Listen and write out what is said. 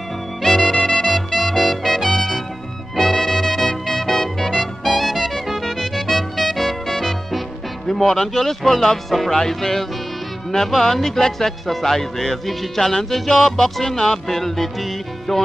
The modern girl is full of surprises, never neglects exercises. If she challenges your boxing ability, don't